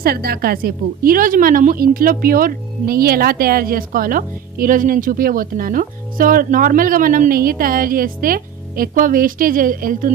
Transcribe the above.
సరదా కాసేపు. ఈరోజు మనము ఇంట్లో ప్యూర్ నెయ్యి ఎలా తయారు చేసుకోవాలో ఈరోజు నేను చూపించబోతున్నాను. సో నార్మల్గా మనం నెయ్యి తయారు చేస్తే ఎక్కువ వేస్టేజ్ వెళ్తుంది.